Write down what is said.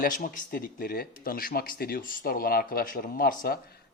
Paylaşmak istedikleri, danışmak istediği hususlar olan arkadaşlarım varsa.